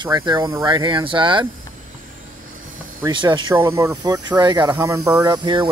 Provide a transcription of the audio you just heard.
Right there on the right hand side. Recessed trolling motor foot tray. Got a Humminbird up here